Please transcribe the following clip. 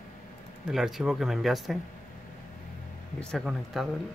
Del archivo que me enviaste. Aquí está conectado el